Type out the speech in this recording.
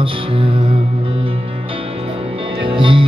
Hashem.